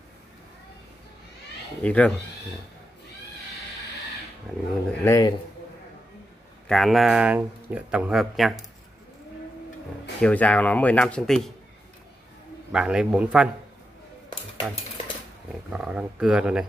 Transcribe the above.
Đi rừng. Nhựa lê, cán nhựa tổng hợp nha. Chiều dài của nó 15 cm, bản lấy 4 phân. Có răng cưa rồi này.